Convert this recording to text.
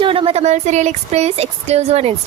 நம்ம Tamil serial express exclusive.